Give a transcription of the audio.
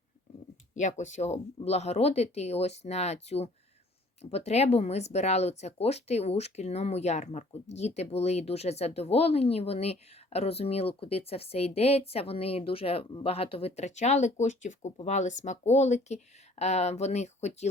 якось його благородити. І ось на цю потребу ми збирали це кошти у шкільному ярмарку. Діти були дуже задоволені, вони розуміли, куди це все йдеться, вони дуже багато витрачали коштів, купували смаколики, вони хотіли.